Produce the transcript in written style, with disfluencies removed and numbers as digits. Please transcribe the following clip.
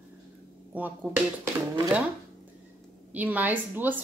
Com a cobertura e mais duas.